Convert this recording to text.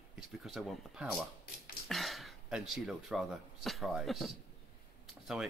It's because I want the power. And she looked rather surprised. So I